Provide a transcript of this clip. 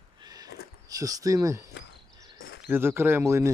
Частини відокремлені.